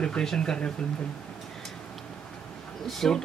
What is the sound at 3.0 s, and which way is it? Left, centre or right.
Speech, centre.